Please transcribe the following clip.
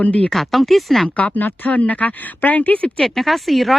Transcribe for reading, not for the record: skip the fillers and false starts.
ดีค่ะ ต้องที่สนามกอล์ฟนอร์เทิร์นนะคะ แปลงที่ 17 นะคะ